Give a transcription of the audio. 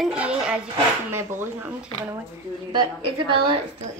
I'm eating, as you can see, my bowl is not on the table anymore. But Isabella is still